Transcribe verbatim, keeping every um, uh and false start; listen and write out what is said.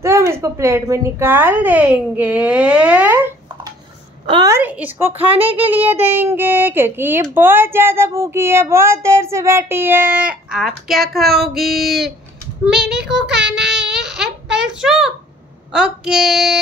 तो हम इसको प्लेट में निकाल देंगे और इसको खाने के लिए देंगे, क्योंकि ये बहुत ज़्यादा भूखी है, बहुत देर से बैठी है। आप क्या खाओगी? मेरे को खाना है Apple soup. Okay.